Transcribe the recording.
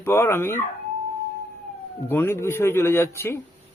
পর আমি গণিত বিষয়ে চলে যাচ্ছি।